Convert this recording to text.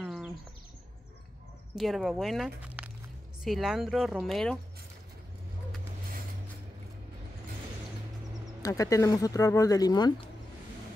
Hierbabuena, cilantro, romero. Acá tenemos otro árbol de limón.